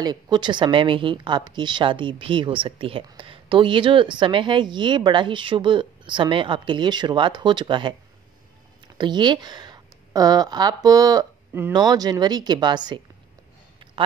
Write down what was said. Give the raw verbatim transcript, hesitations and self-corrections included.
कुछ समय में ही आपकी शादी भी हो सकती है। तो ये जो समय है ये बड़ा ही शुभ समय आपके लिए शुरुआत हो चुका है। तो ये आप नौ जनवरी के बाद से।